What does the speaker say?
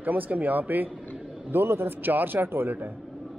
कम से कम यहाँ पे दोनों तरफ चार चार टॉयलेट हैं।